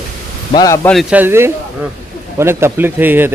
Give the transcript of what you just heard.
મારે આવવાની ઈચ્છા હતી, પણ એક તકલીફ થઈ છે.